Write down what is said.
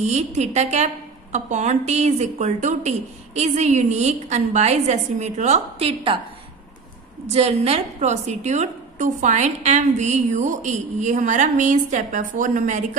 Theta cap upon T is equal to T is a unique unbiased estimate of theta. General procedure to find MVUE, ये हमारा main step है for numerical.